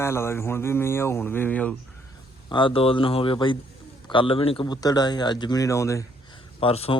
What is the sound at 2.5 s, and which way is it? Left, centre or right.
A man's voice, centre.